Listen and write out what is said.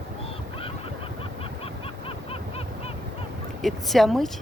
І ця мить.